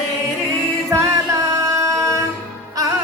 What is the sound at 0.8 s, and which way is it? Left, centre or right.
Music, right.